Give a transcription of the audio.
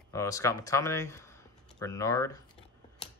Scott McTominay, Bernard,